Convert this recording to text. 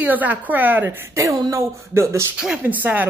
Tears I cried, and they don't know the strength inside.